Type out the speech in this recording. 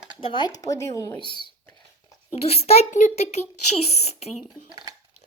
Давайте подивимось. Достатньо такий чистий.